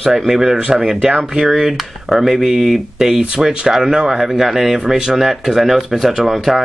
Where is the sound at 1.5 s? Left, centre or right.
Centre.